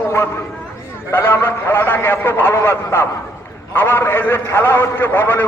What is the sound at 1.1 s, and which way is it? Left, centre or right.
A man's voice, left.